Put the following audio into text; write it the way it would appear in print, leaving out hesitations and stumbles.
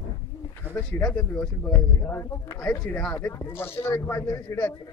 आता शिड्या आहेत व्यवस्थित बघायला गेलं तर. आहेत शिड्या. हा, ते वरच्या जर एक पाहिजे शिड्या आहेत.